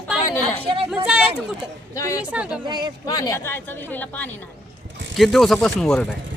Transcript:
मग जायचं कुठं, तुम्ही सांगा मग. किती दिवसापासून वरड आहे?